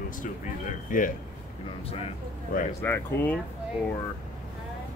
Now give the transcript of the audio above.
It'll still be there. Yeah. You know what I'm saying? Right. Like, is that cool or?